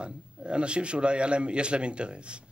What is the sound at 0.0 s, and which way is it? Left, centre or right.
A man's voice, right.